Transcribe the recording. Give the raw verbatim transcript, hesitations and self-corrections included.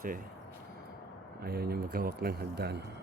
Kasi ayaw niya maghawak ng hagdan.